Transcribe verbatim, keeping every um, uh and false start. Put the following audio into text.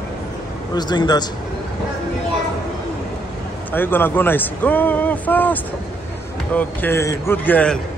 Who's doing that? Are you gonna go nice? Go fast. Okay, good girl.